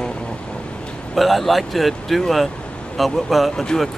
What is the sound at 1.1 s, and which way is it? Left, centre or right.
Speech, centre.